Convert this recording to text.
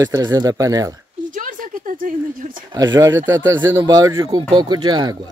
Trazendo a panela. ¿Y Georgia qué está trayendo, Georgia? A Georgia está trazendo um balde com um pouco de água.